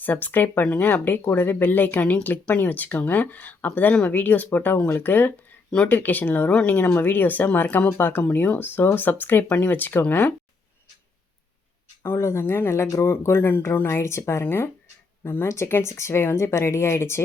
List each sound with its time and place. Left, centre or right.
0.0 s speech: left
6.5 s speech: centre
6.7 s speech: left
12.0 s speech: left